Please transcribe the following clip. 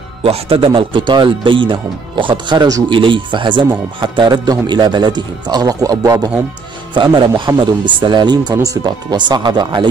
واحتدم القتال بينهم، وقد خرجوا إليه فهزمهم حتى ردهم إلى بلدهم، فأغلقوا أبوابهم. فأمر محمد بالسلاليم فنصبت، وصعد عليها.